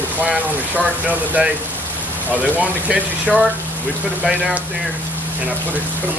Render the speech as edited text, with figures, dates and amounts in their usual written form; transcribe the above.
A client on a shark the other day. They wanted to catch a shark. We put a bait out there, and I put them